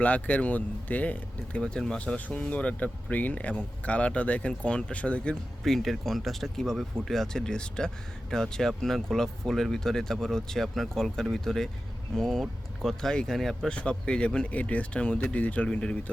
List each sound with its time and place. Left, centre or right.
0.0 s speech: left
5.6 s speech: centre
13.7 s speech: centre